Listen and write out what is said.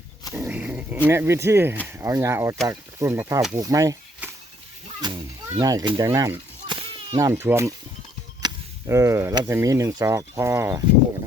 แนะวิธีเอาหญ้าออกจากต้นมะพร้าวปลูกไหม ง่ายขึ้นจากน้ำ น้ำท่วม เออรัศมี1 ศอกพอโค้ง